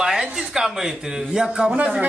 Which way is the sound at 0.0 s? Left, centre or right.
Centre.